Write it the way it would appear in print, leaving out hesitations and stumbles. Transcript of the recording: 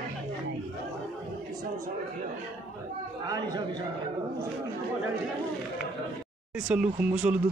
Solu Khumbu Solu.